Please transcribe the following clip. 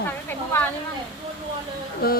ตั้งแต่เมื่อวานนี่มั้ง เอ